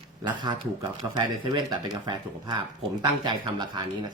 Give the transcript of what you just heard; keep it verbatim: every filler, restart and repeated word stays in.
ราคาถูกกับกาแฟในเซเว่นแต่เป็นกาแฟสุขภาพ ผมตั้งใจทำราคานี้นะ